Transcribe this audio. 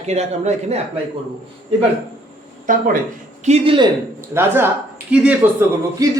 একের এক আমরা এখানে অ্যাপ্লাই করব। এবার তারপরে কি দিলেন রাজা, কি দিয়ে প্রশ্ন করবো, কি?